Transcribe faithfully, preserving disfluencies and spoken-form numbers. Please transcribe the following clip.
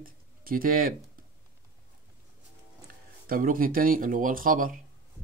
كتاب. طب الركن التاني اللي هو الخبر.